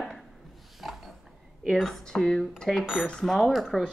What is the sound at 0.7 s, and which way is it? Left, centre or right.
Wood, centre.